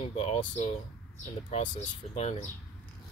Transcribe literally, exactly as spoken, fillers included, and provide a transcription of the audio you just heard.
But also in the process for learning.